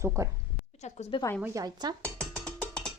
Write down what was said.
Цукор. Спочатку збиваємо яйця.